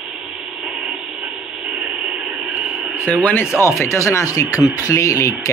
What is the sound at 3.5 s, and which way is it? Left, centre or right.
Speech, left.